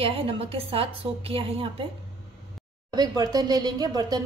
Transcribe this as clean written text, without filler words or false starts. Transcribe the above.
किया है, नमक के साथ सोक किया है यहाँ पे। अब एक बर्तन ले लेंगे, बर्तन।